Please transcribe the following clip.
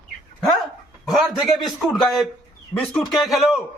হ্যাঁ, ঘর থেকে বিস্কুট গায়েব। বিস্কুট কে খেলো?